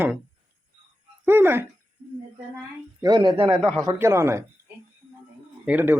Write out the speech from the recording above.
ঐ মাই, ঐ নেটে নাই, তই হটস্পট কিয় লোৱা নাই? এইকেইটা।